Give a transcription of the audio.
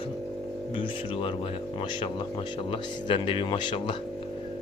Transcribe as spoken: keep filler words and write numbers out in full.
Bir sürü var baya. Maşallah maşallah. Sizden de bir maşallah.